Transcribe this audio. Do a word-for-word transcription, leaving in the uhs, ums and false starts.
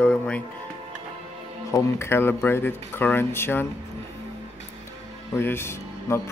My home calibrated current shunt, which is not.